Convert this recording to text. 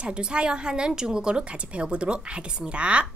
자주 사용하는 중국어로 같이 배워보도록 하겠습니다.